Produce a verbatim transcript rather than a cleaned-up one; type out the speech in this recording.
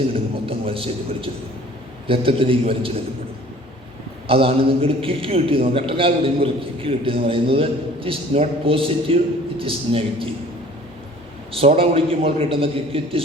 എടുക്കും, മൊത്തം വലിച്ചെടുക്കും, വലിച്ചെടുക്കും, രക്തത്തിലേക്ക് വലിച്ചെടുക്കപ്പെടും. അതാണ് നിങ്ങളുടെ കിക്ക് കിട്ടിയെന്ന്. കട്ടൻ ചായ കുടിക്കുമ്പോൾ ഒരു കിക്ക് കിട്ടിയെന്ന് പറയുന്നത്. It is not positive, it is negative. Soda കുടിക്കുമ്പോൾ കിട്ടുന്ന kick, it is.